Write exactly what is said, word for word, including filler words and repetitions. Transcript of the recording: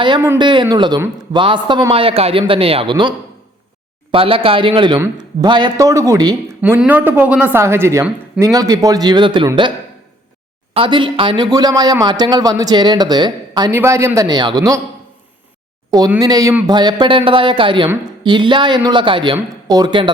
ഭയമുണ്ട് എന്നുള്ളതും വാസ്തവമായ കാര്യം തന്നെയാകുന്നു. പല കാര്യങ്ങളിലും ഭയത്തോടുകൂടി മുന്നോട്ട് പോകുന്ന സാഹചര്യം നിങ്ങൾക്കിപ്പോൾ ജീവിതത്തിലുണ്ട്. അതിൽ അനുകൂലമായ മാറ്റങ്ങൾ വന്നു ചേരേണ്ടത് അനിവാര്യം തന്നെയാകുന്നു. ഒന്നിനെയും ഭയപ്പെടേണ്ടതായ കാര്യം ഇല്ല എന്നുള്ള കാര്യം ഓർക്കേണ്ടത്.